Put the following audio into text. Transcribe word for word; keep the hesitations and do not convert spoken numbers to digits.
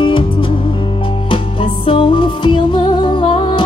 Passou um filme lá.